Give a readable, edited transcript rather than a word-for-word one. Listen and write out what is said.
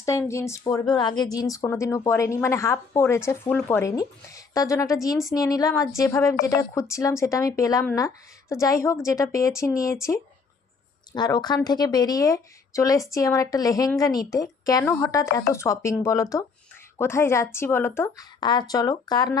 Time jeans পরবে, ওর আগে jeans কোনোদিনও পরেনি, মানে হাফ পরেছে, ফুল পরেনি। তার জন্য একটা জিন্স নিয়ে নিলাম। আর যেভাবে যেটা খুঁজছিলাম সেটা আমি পেলাম না, তো যাই হোক যেটা পেয়েছি নিয়েছি। আর ওখান থেকে বেরিয়ে চলে এসেছি আমার একটা লেহেঙ্গা নিতে। কেন হঠাৎ এত শপিং বলো তো, কোথায় যাচ্ছি বলো তো? আর চলো কার না।